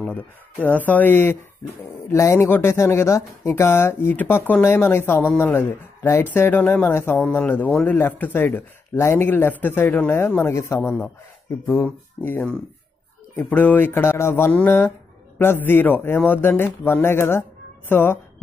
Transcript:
ఉండదు. సో ఈ లైన్ కొట్టేశాను కదా, ఇంకా ఇటు పక్క ఉన్నాయి మనకి సంబంధం లేదు, రైట్ సైడ్ ఉన్నాయి మనకి సంబంధం లేదు, only left side లైన్కి లెఫ్ట్ సైడ్ ఉన్నాయో మనకి సంబంధం. ఇప్పుడు ఇక్కడ 1 + 0 ఏమవుద్దండి, 1 కదా. సో.